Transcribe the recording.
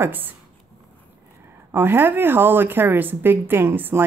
Trucks. A heavy hauler carries big things like